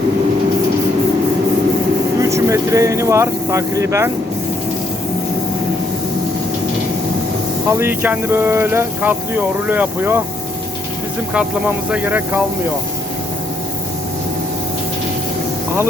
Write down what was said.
3 metre eni var takriben. Halıyı kendi böyle katlıyor, rulo yapıyor. Bizim katlamamıza gerek kalmıyor. Halı.